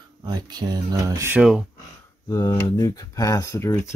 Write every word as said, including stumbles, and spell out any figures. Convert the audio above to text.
I can uh, show the new capacitor. It's